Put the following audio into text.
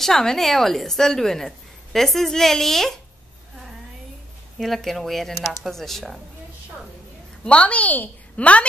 Shaman here, all you still doing it. This is Lily. Hi. You're looking weird in that position. Mommy! Mommy!